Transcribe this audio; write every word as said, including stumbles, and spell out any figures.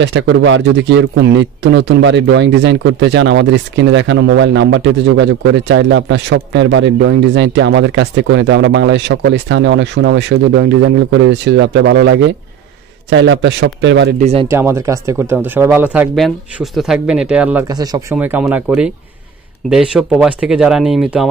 চেষ্টা করবো। আর যদি কি এরকম নিত্য নতুন বাড়ির ড্রয়িং ডিজাইন করতে চান, আমাদের স্ক্রিনে দেখানো মোবাইল নাম্বারটিতে যোগাযোগ করে চাইলে আপনার স্বপ্নের বাড়ির ড্রয়িং ডিজাইনটি আমাদের কাছ থেকে করে নিতে। আমরা বাংলাদেশের সকল স্থানে অনেক সুনামের সহিত ড্রয়িং ডিজাইনগুলো করে দিচ্ছি। যদি আপনার ভালো লাগে চাইলে আপনার স্বপ্নের বাড়ির ডিজাইনটি আমাদের কাছ থেকে করতে পারেন। তো সবাই ভালো থাকবেন, সুস্থ থাকবেন, এটাই আল্লাহর কাছে সবসময় কামনা করি। দেশ ও প্রবাস থেকে যারা নিয়মিত।